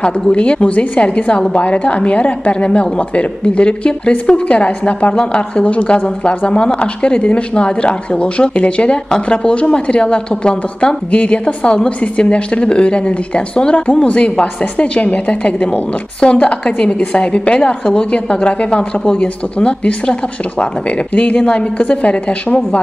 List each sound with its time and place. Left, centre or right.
0.0 s a woman's voice: left
6.0 s a woman's voice: left